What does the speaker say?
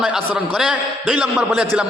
আচরণ করে। 2 নম্বর বলেছিলাম।